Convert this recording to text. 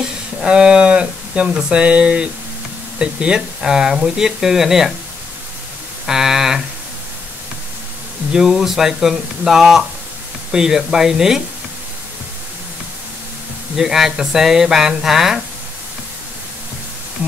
ខ្ញុំសរសេរតិចទៀតមួយទៀតគឺអានេះអា u ស្វ័យគុណដក2លើ3នេះយើងអាចសរសេរបានថា។